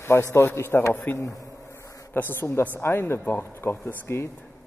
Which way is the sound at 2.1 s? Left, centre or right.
Left.